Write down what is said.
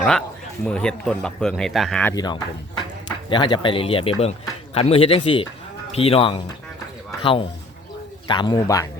ละมือเฮ็ดต้นบักเพิงให้ตาหาพี่น้องผม เดี๋ยวเราจะไปเรื่อยๆไปเบิ่งคันมือเฮ็ดจังซี่ พี่น้อง เฮา ตามหมู่บ้าน